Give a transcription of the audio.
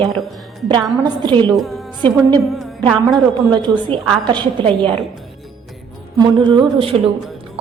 బ్రాహ్మణ స్త్రీలు శివుణ్ణి బ్రాహ్మణ రూపంలో చూసి ఆకర్షితులయ్యారు. మునులు, ఋషులు.